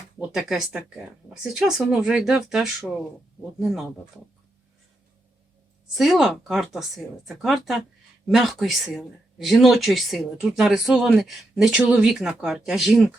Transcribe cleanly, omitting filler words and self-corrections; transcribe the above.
От якесь таке. А зараз воно вже йде в те, що от не треба так. Сила, карта сили, це карта м'якої сили, жіночої сили. Тут нарисований не чоловік на карті, а жінка.